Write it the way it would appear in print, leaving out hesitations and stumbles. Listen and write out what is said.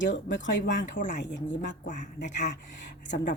เยอะไม่ค่อยว่างเท่าไหร่อย่างนี้มากกว่านะคะสำหรับ